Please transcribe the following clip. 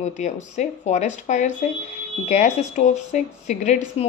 होती है उससे, फॉरेस्ट फायर से, गैस स्टोव से, सिगरेट स्मोक।